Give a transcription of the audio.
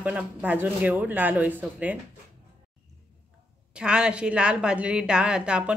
आपण भाजून घेऊ लाल होईपर्यंत. छान अशी लाल भाजलेली डाळ आता आपण.